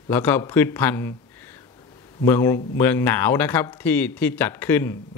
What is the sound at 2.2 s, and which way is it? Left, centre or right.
Speech, centre.